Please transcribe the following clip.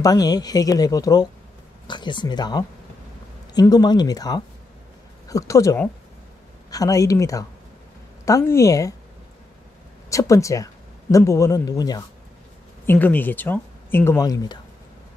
방에 해결해 보도록 하겠습니다. 임금왕입니다. 흑토죠. 하나 1입니다. 땅 위에 첫 번째 넘버원은 누구냐? 임금이겠죠. 임금왕입니다.